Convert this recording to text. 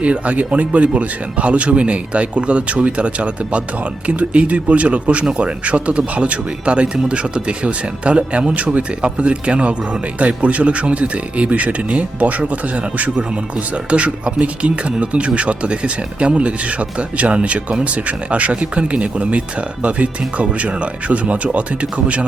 এর আগে অনেকবারই বলেছেন ভালো ছবি নেই, তাই কলকাতার ছবি তারা চালাতে বাধ্য হন। কিন্তু এই দুই পরিচালক প্রশ্ন করেন, সত্তা তো ভালো ছবি, তারা ইতিমধ্যে সত্তা দেখেওছেন, তাহলে এমন ছবিতে আপনাদের কেন আগ্রহ নেই? তাই পরিচালক সমিতিতে এই বিষয়টি নিয়ে বসার কথা জানান মুশফিকুর রহমান গুলজার। দর্শক, আপনি কি কিং খানের নতুন ছবি সত্তা দেখেছেন? কেমন লেগেছে সত্তা জানান নিচে কমেন্ট সেকশনে। আর শাকিব খানকে নিয়ে কোনো মিথ্যা বা ভিত্তিহীন খবরের জন্য নয়, শুধুমাত্র অথেন্টিক খবর জানার।